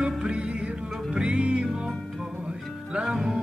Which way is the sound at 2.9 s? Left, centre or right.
Centre.